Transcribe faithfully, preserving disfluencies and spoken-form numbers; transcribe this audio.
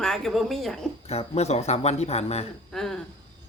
มาก็บ่มีหยัง ครับ เมื่อสองสามวันที่ผ่านมา อ่า